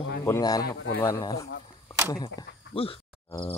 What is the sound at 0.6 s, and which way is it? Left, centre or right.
Speech, left.